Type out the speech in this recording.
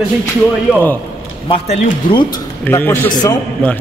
Presenteou aí, ó, martelinho bruto da construção.